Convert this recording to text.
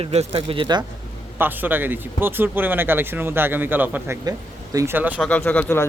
Dress থাকবে যেটা 500 টাকা দিচ্ছি। প্রচুর পরিমাণে কালেকশনের মধ্যে আগামীকাল অফার থাকবে। তো ইনশাল্লাহ সকাল সকাল চলে।